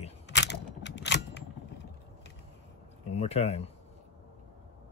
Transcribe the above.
One more time.